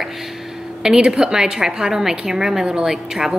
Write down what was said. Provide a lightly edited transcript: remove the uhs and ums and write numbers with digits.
I need to put my tripod on my camera, my little like travel